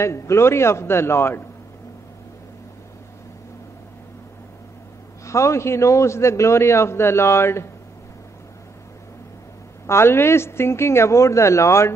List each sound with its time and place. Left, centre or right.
0.0 s a man's voice: left
5.2 s a man's voice: left
9.8 s a man's voice: left